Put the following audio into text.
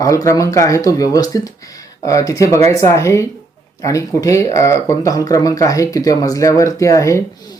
Hall क्रमांक आहे तो व्यवस्थित तिथे बघायचा आहे आणि कुठे कोणता हॉल क्रमांक आहे, किती मजल्यावरती आहे.